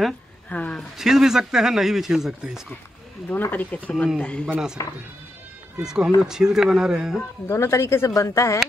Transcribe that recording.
हाँ, छील भी सकते हैं, नहीं भी छील सकते हैं, इसको दोनों तरीके से बनता है, बना सकते हैं। इसको हम लोग छील के बना रहे हैं, दोनों तरीके से बनता है।